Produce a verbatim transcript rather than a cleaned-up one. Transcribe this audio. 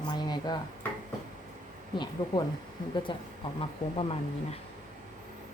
มายังไงก็ เนี่ยทุกคนมันก็จะออกมาโค้งประมาณนี้นะ